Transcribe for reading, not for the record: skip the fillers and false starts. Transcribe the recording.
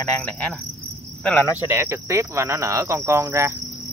Đang đẻ nè, tức là nó sẽ đẻ trực tiếp và nó nở con con ra.